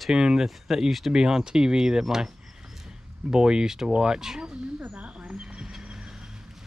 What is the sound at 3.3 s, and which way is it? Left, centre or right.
Speech, centre.